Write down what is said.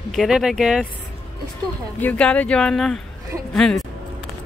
Get it, I guess. It's too heavy. You got it, Joanna.